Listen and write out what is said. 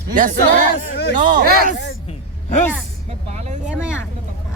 Yes. No. ఏమయ్యా?